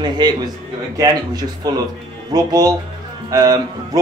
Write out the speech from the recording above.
Here it was, again, it was just full of rubble.